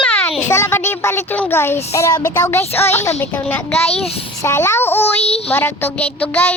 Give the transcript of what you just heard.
Man. Isa lang pa di paliton, guys. Pero bitaw, guys, oy. Okay, bitaw na, guys. Salaw oy. Marag tugay-tugay.